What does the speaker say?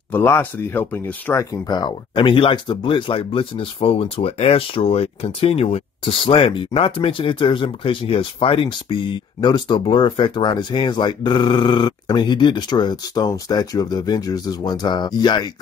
Velocity helping his striking power. I mean, he likes to blitz, like blitzing his foe into an asteroid, continuing to slam you. Not to mention if there's implication he has fighting speed. Notice the blur effect around his hands, like, I mean, he did destroy a stone statue of the Avengers this one time. Yikes.